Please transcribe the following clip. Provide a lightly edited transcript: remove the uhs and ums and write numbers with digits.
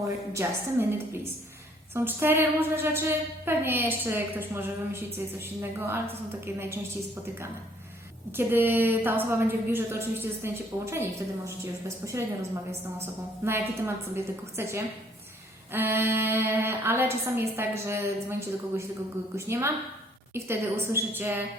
Or just a minute, please. Są cztery różne rzeczy, pewnie jeszcze ktoś może wymyślić sobie coś innego, ale to są takie najczęściej spotykane. Kiedy ta osoba będzie w biurze, to oczywiście zostaniecie połączeni i wtedy możecie już bezpośrednio rozmawiać z tą osobą, na jaki temat sobie tylko chcecie. Ale czasami jest tak, że dzwonicie do kogoś, tylko kogoś nie ma i wtedy usłyszycie.